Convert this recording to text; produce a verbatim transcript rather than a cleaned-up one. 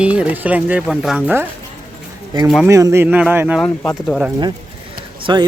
ரிஷில் enjoy பண்ணுறாங்க. எங்கள் mummy வந்து என்னடா என்னடான்னு பார்த்துட்டு வராங்க. ஸோ.